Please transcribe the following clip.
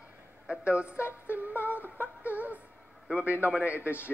At those sexy motherfuckers who have been nominated this year.